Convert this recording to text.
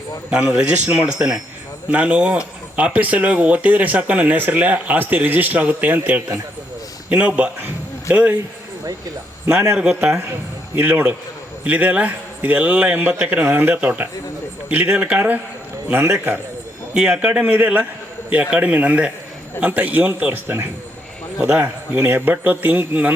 ನಾನು ರಿಜಿಸ್ಟರ್ ಮಾಡಿಸ್ತೇನೆ, ನಾನು ಆಫೀಸಲ್ಲಿ ಹೋಗಿ ಓದ್ತಿದ್ರೆ ಸಾಕು, ನನ್ನ ಹೆಸರಲ್ಲೇ ಆಸ್ತಿ ರಿಜಿಸ್ಟರ್ ಆಗುತ್ತೆ ಅಂತ ಹೇಳ್ತಾನೆ. ಇನ್ನೊಬ್ಬ, ಏಯ್, ನಾನು ಯಾರು ಗೊತ್ತಾ? ಇಲ್ಲಿ ನೋಡು, ಇಲ್ಲಿದೆಯಲ್ಲ, ಇದೆಲ್ಲ 80 ಎಕರೆ ನನ್ನದೇ ತೋಟ. ಇಲ್ಲಿದೆಯಲ್ಲ ಕಾರು, ನಂದೇ ಕಾರು. ಈ ಅಕಾಡೆಮಿ ಇದೆಯಲ್ಲ, ಈ ಅಕಾಡೆಮಿ ನಂದೇ ಅಂತ ಇವನು ತೋರಿಸ್ತಾನೆ. ಹೌದಾ? ಇವನು ಹೆಬ್ಬೆಟ್ಟು ಹಿಂಗೆ ನನ್ನ.